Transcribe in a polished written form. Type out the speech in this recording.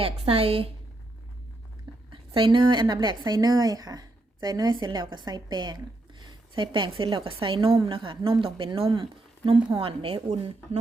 กใส่เนย อันดับแรกใส่เนยค่ะ ใส่เนยเสร็จแล้วก็ใส่แป้ง ใส่แป้งเสร็จแล้วก็ใส่นมนะคะ นมต้องเป็นนมฮ้อนเด้ อุ่นน